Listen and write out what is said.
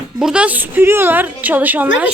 Burada süpürüyorlar çalışanlar.